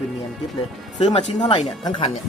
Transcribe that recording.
เนียนกริบเลย ซื้อมาชิ้นเท่าไหร่เนี่ยทั้งคันเนี่ย